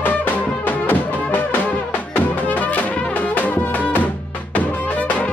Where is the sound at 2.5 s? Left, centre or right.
Left.